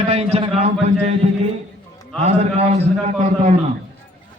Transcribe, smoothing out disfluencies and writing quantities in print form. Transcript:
కేటాయించిన గ్రామ పంచాయతీకి హాజరు కావాల్సిందిగా కోరుతా ఉన్నాం.